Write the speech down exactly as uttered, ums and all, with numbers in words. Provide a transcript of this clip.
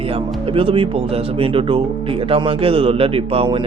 ရာမှာအမျိုးသမီးပုံစံဆံပင်တိုတိုဒီအတောင်ပံကဲ့သို့သောလက်တွေပါဝင်။